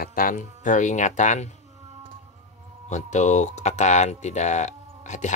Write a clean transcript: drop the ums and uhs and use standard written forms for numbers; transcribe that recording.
Peringatan untuk akan tidak hati-hati.